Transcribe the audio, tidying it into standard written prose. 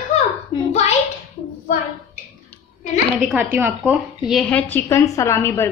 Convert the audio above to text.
White white है ना? मैं दिखाती हूँ आपको, ये है चिकन सलामी बर्गर।